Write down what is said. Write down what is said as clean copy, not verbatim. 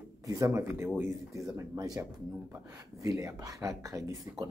Tizama video hizi, tizama image ya nyumba vile ya Baraka gisi.